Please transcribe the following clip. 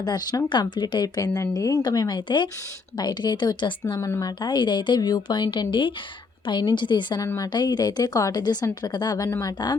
దర్శనం కంప్లీట్ అయిపోయిందండి. ఇంకా మేమైతే బయటకైతే వచ్చేస్తున్నాం అనమాట. ఇదైతే వ్యూ పాయింట్ అండి, పైనుంచి తీసానమాట. ఇదైతే కాటేజెస్ అంటారు కదా అవన్నమాట.